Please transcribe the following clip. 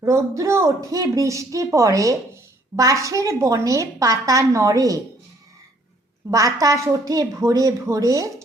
রৌদ্র ওঠে বৃষ্টি পড়ে, বাঁশের বনে পাতা নড়ে, বাতাস ওঠে ভোরে ভোরে।